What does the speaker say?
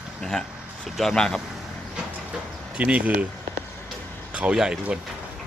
นะฮะสุดยอดมากครับ ที่นี่คือ เขาใหญ่ทุกคน